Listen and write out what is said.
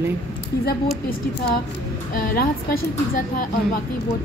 Pizza बहुत tasty था, राहत स्पेशल पिज़्ज़ा था और वाकई बहुत।